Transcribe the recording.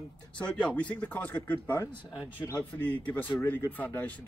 So yeah, we think the car's got good bones and should hopefully give us a really good foundation.